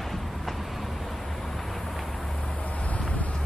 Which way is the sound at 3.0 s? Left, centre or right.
Left.